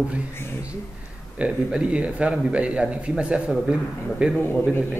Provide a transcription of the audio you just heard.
ماشي. بيبقى ليه فعلا، بيبقى يعني في مسافة ما بينه وما بين.